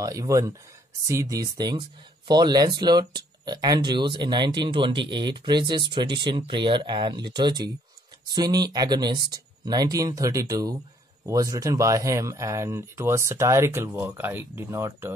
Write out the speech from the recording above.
Even see these things. For Lancelot Andrewes in 1928, praises tradition, prayer and liturgy. Sweeney Agonist, 1932, was written by him, and it was satirical work. I did not